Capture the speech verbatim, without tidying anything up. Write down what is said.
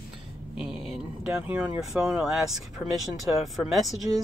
And down here on your phone, it'll ask permission to for messages.